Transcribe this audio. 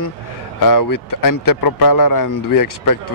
With empty propeller, and we expect